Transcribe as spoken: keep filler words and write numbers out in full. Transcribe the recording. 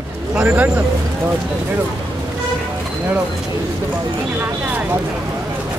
Sir, ఇటు రండి sir.